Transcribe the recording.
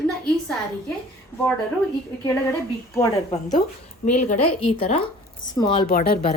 ಇನ್ನು ಈ ಸ್ಯಾರಿಗೆ ಬಾರ್ಡರು ಈ ಕೆಳಗಡೆ ಬಿಗ್ ಬಾರ್ಡರ್ ಬಂದು ಮೇಲ್ಗಡೆ ಈ ಥರ ಸ್ಮಾಲ್ ಬಾರ್ಡರ್ ಬರುತ್ತೆ.